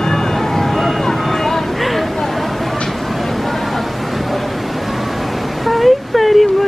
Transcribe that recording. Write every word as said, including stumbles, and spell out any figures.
Hi, buddy.